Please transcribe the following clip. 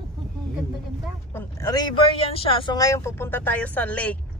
Ganda-ganda. River yan siya. So ngayon pupunta tayo sa lake.